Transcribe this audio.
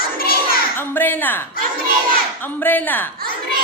Umbrella, umbrella.